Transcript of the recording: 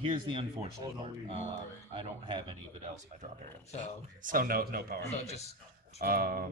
Here's the unfortunate part. I don't have any Videls in my drop area. So no power. So just.